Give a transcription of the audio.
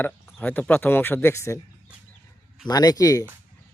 হয়তো প্রথম অংশ দেখছেন, মানে কি।